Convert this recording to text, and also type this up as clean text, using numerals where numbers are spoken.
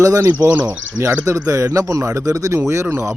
தான் நீ போகணும். நீ அடுத்தடுத்த என்ன பண்ணணும், அடுத்தடுத்து நீ உயரணும்.